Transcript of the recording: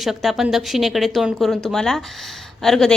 शकता, पण दक्षिणेकडे तोंड करून तुम्हाला अर्घ.